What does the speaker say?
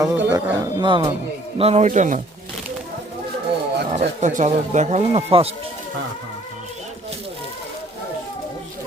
চাদর দেখা না না না না, ওইটা না, আর একটা চাদর দেখালো না ফার্স্ট। হ্যাঁ হ্যাঁ।